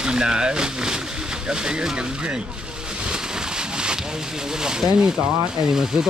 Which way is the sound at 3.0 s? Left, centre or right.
Centre.